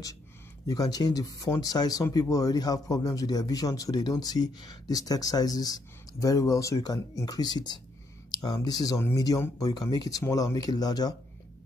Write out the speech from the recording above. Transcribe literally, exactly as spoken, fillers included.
You can change the font size. Some people already have problems with their vision, so they don't see these text sizes very well, so you can increase it. Um, this is on medium, but you can make it smaller or make it larger.